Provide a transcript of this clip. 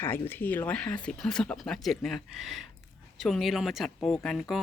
ขายอยู่ที่150สำหรับหน้า7นะคะ ช่วงนี้เรามาจัดโปรกันก็